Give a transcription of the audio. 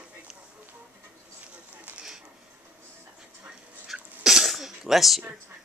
Bless you.